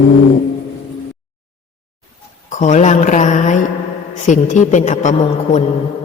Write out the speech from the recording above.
ขอลางร้าย สิ่งที่เป็นอัปมงคล